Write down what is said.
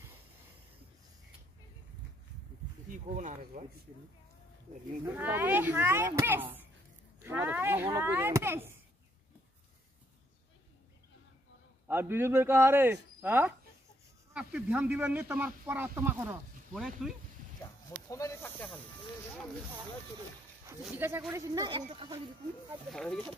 কি করবো না আরেকবার? হায় হায় বেশ, হায় হায় বেশ। আর দুজন বের কাহা রে? হ্যাঁ? আপনি ধ্যান দিবেন নি, তোমার পড়া তোমা করো। পরে তুই? মোর ফোনে থাকতে খালি। জিজ্ঞাসা করেছিস না, একটা কথা।